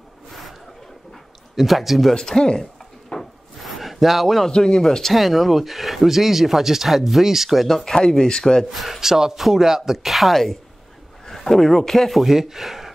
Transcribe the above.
In fact, it's inverse tan. Now, when I was doing inverse tan, remember, it was easier if I just had v squared, not kv squared. So I've pulled out the k. Got to be real careful here.